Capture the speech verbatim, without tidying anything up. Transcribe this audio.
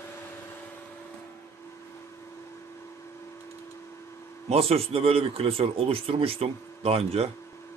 Masa üstünde böyle bir klasör oluşturmuştum daha önce.